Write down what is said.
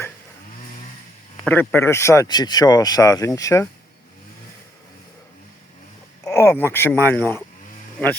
При пересадці цього саджанця, максимально на